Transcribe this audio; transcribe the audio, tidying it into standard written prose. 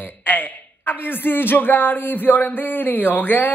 Ha visti giocare i fiorentini, ok?